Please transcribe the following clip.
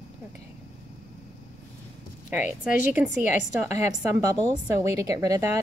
Okay. All right, so as you can see, I have some bubbles, so a way to get rid of that